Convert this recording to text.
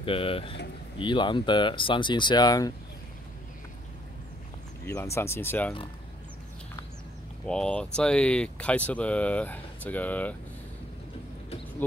个宜兰的三星乡，宜兰三星乡。我在开车的这个路。